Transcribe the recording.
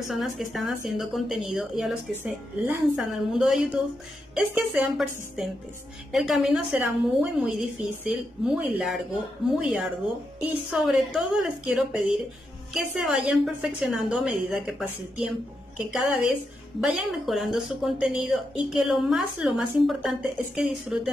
Personas que están haciendo contenido y a los que se lanzan al mundo de YouTube es que sean persistentes. El camino será muy muy difícil, muy largo, muy arduo y sobre todo les quiero pedir que se vayan perfeccionando a medida que pase el tiempo, que cada vez vayan mejorando su contenido y que lo más importante es que disfruten.